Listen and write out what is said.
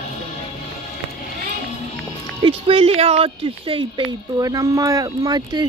It's really hard to see people, and my